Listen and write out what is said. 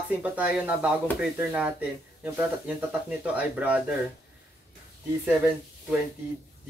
Unboxing pa tayo na bagong printer natin. Yung tatak nito ay Brother T720.